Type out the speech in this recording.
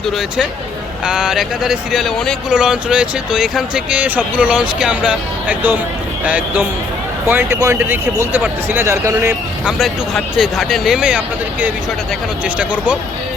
রয়েছে। আর একাধারে সিরিয়ালে অনেকগুলো লঞ্চ রয়েছে। তো এখান থেকে সবগুলো লঞ্চকে আমরা একদম একদম পয়েন্টে পয়েন্টে রেখে বলতে পারতেছি না, যার কারণে আমরা একটু ঘাটে নেমে আপনাদেরকে বিষয়টা দেখানোর চেষ্টা করব।